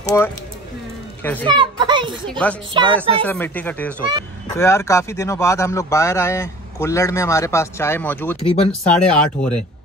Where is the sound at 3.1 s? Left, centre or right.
Centre.